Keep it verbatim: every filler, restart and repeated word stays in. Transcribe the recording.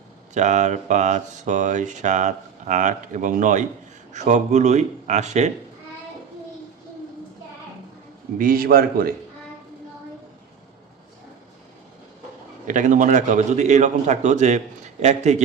চার, পাঁচ, ছয়, সাত, আট এবং নয় সবগুলোই আসে বিশ বার করে। এটা কিন্তু মনে রাখতে হবে। যদি এইরকম থাকতো যে এক থেকে